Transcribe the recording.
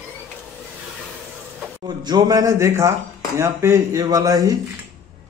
तो जो मैंने देखा यहाँ पे ये वाला ही।